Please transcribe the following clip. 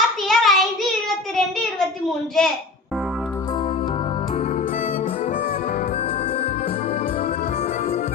கலாத்தியர் 5:22-23.